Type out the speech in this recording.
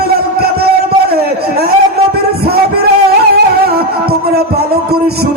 বেলাল কাঁদে আর বলে, এ নবীর সাহাবীরা, তোমরা ভালো করে শুনে।